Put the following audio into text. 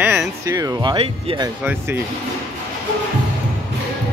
Hands too, right? Yes, I see.